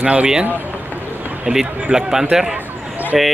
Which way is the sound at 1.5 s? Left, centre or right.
Right.